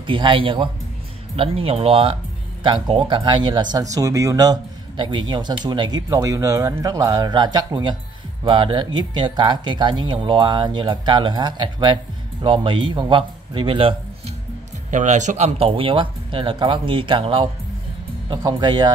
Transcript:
Kỳ hay nha các bác. Đánh những dòng loa càng cổ càng hay như là Sansui Pioneer, đặc biệt những dòng Sansui này ghép loa Pioneer đánh rất là ra chắc luôn nha. Và ghép kể cả những dòng loa như là KLH Advance, loa Mỹ vân vân, Reveler. Dòng này xuất âm tụ nha bác, nên là các bác nghi càng lâu nó không gây.